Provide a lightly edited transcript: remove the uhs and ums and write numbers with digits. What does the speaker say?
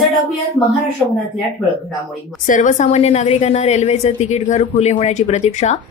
टाकूयात महाराष्ट्रभरातल्या ठळक घडामोडी. सर्वसामान्य नागरिकांना रेल्वेचं तिकीट घर खुले होण्याची प्रतीक्षा.